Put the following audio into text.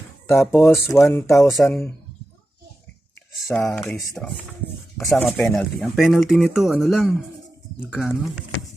Tapos 1,000 sa rehistro. Kasama penalty. Ang penalty nito, ano lang, magkano?